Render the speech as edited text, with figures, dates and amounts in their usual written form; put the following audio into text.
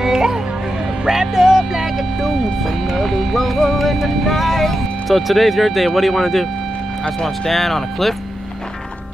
Wrapped up like a deuce, another roller in the night. So today's your day. What do you want to do? I just want to stand on a cliff.